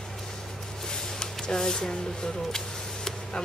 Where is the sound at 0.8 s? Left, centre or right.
Centre.